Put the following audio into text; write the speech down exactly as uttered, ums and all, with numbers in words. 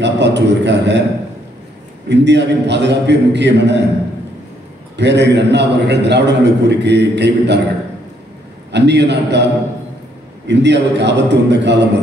காப்பாற்றுவதற்காக இந்தியாவின் பாதுகாப்பே முக்கியம் என பேரறிஞர் அண்ணா அவர்கள் திராவிட நாடு கோரிக்கையை கைவிட்டார்கள். அந்நிய நாட்டால் இந்தியாவுக்கு ஆபத்து வந்த காலம்.